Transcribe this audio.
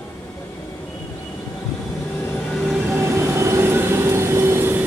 (no speech)